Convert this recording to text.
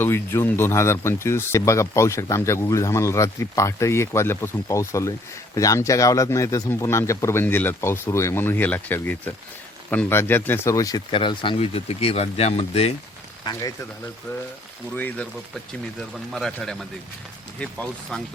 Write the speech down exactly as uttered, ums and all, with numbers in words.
सव्वीस जून दोन हजार पंचवीस. हे बघा, पाहू शकता, आमच्या गुगळी धामाला रात्री पहाटे एक वाजल्यापासून पाऊस चालू आहे. म्हणजे आमच्या गावालाच नाही तर संपूर्ण आमच्या परभणी जिल्ह्यात पाऊस सुरू आहे, म्हणून हे लक्षात घ्यायचं. पण राज्यातल्या सर्व शेतकऱ्याला सांगू इच्छितो की राज्यामध्ये सांगायचं झालं तर पूर्व विदर्भ, पश्चिम विदर्भ आणि मराठवाड्यामध्ये हे पाऊस सांगतो.